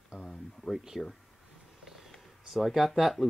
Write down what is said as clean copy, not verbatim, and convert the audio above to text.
right here. So I got that.